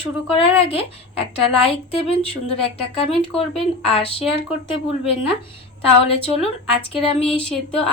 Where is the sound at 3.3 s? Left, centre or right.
Left.